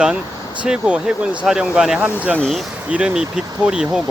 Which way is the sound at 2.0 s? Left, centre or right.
Right.